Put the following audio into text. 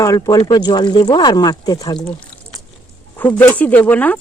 অল্প অল্প জল দেব আর মাখতে থাকবো, খুব বেশি দেব না।